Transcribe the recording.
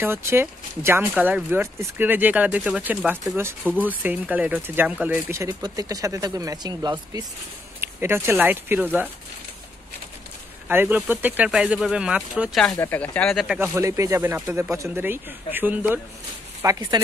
এটা হচ্ছে জাম colour. Viewers, স্ক্রিনে যে কালার দেখতে পাচ্ছেন বাস্তবে হুবহু সেম কালার। এটা হচ্ছে জাম কালারের একটি শাড়ি, প্রত্যেকটার সাথে থাকবে matching blouse piece. এটা হচ্ছে লাইট ফিরোজা। আর এগুলো প্রত্যেকটার প্রাইসে পড়বে মাত্র 4000 টাকা। 4000 টাকা হলেই পেয়ে যাবেন আপনাদের পছন্দের এই সুন্দর পাকিস্তানি।